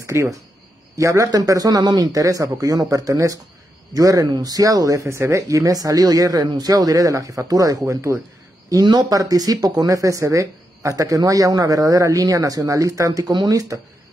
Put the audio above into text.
Escribas. Y hablarte en persona no me interesa porque yo no pertenezco. Yo he renunciado de FSB y me he salido y he renunciado, diré, de la jefatura de juventudes. Y no participo con FSB hasta que no haya una verdadera línea nacionalista anticomunista.